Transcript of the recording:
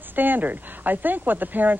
Standard. I think what the parents